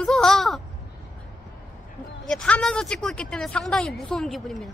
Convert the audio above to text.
무서워. 이게 타면서 찍고 있기 때문에 상당히 무서운 기분입니다.